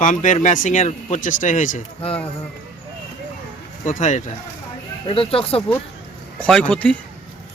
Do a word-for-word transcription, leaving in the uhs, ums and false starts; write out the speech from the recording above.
পাম্পের ম্যাশিংয়ের প্রচেষ্টাই হয়েছে। হ্যাঁ হ্যাঁ। কোথায় এটা? এটা চকসাপুর। ক্ষয়ক্ষতি?